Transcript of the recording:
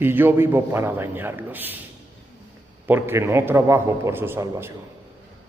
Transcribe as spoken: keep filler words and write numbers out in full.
Y yo vivo para dañarlos, porque no trabajo por su salvación.